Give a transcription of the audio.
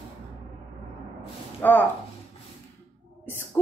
Ó.